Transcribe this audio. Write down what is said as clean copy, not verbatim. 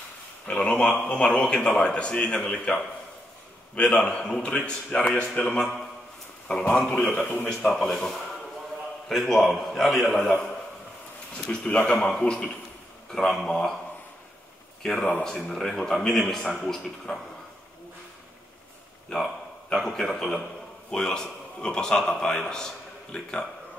Meillä on oma ruokintalaite siihen, eli Vedan Nutrix-järjestelmä. Täällä on anturi, joka tunnistaa, paljonko rehua on jäljellä, ja se pystyy jakamaan 60 grammaa kerralla sinne rehua, tai minimissään 60 grammaa. Ja jakokertoja voi olla jopa 100 päivässä. Eli